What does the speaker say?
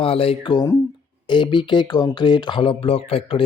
আলাইকুম। ABK concrete hollow block factory.